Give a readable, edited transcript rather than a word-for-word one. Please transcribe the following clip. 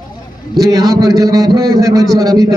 जो यहाँ पर जलवा अफरोज है मंच पर अभी तक।